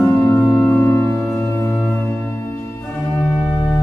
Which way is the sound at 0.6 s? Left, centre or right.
Left.